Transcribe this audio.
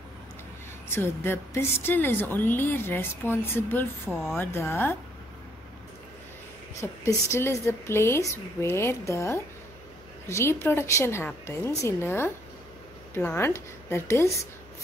So the pistil is only responsible for the, so pistil is the place where the reproduction happens in a plant, that is